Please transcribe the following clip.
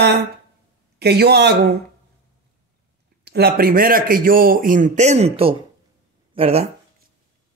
Que yo hago, la primera que yo intento, ¿verdad?